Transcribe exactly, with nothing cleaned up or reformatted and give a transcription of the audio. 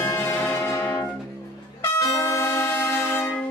(no speech)